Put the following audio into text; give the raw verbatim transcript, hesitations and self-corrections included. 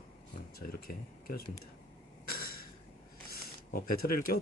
어, 자, 이렇게 끼워줍니다. 어, 배터리를 껴.